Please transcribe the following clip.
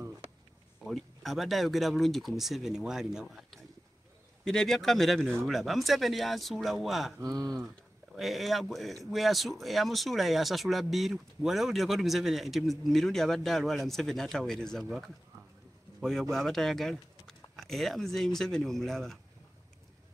Abadde ayogera bulungi ku Museveni waali ne waatali. Bino ebya kamera bino bibulaba, Museveni yansuula wa? Eyamusuula yasasula bill. Wali owulireko nti Museveni, nti Mirundi abadde alwala, Museveni ataweereza bubaka? Oyo gwe abatayagala. Era Muzeeyi Museveni omulaba.